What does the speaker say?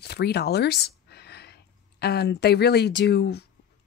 $3. And they really do.